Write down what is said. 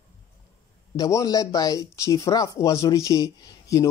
The one led by Chief Ralph Uwazuruike,